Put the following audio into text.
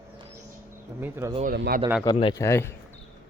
મિત્રો જોવો તો માદણા કરી નાખ્યા.